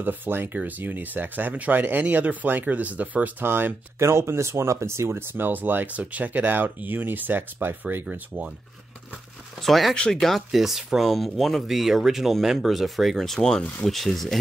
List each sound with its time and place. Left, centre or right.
0.0 s speech: right
3.4 s speech: right
4.0 s speech: right
9.6 s speech: centre